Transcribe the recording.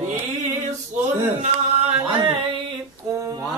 حريص عليكم.